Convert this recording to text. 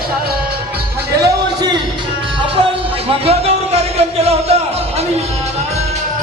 गेल्या वर्षी आपण मंगळागौर कार्यक्रम केला होता आणि.